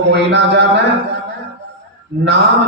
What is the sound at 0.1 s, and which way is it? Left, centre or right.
Speech, right.